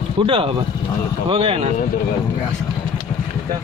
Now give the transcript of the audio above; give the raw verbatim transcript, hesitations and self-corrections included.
उठो अब हो गया ना।